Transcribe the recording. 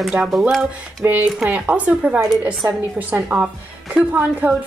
Down below. Vanity Planet also provided a 70% off coupon code.